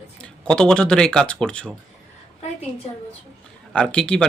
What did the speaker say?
কত বছর ধরে এই কাজ করছো? প্রায় 3-4 বছর। আর কি কি?